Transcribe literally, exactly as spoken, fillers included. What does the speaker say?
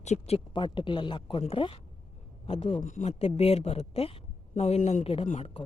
ಚಿಕ್ಕ ಚಿಕ್ಕ ಪಾಟ್ಗಳಲ್ಲಿ ಹಾಕ್ಕೊಂಡ್ರೆ ಅದು ಮತ್ತೆ ಬೇರು ಬರುತ್ತೆ, ನಾವು ಇನ್ನೊಂದು ಗಿಡ ಮಾಡ್ಕೋಬೋದು.